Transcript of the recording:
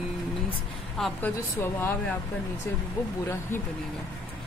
Means आपका जो स्वभाव है, आपका नेचर, वो बुरा ही बनेगा।